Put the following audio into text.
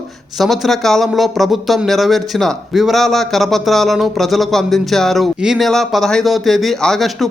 సంవత్సర కాలంలో ప్రభుత్వం నెరవేర్చిన వివరాల కరపత్రాలను ప్రజలకు అందించారు. ఈ నెల 15వ తేదీ ఆగస్టు.